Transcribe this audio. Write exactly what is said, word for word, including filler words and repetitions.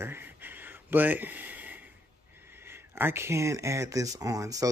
But I can add this on. So.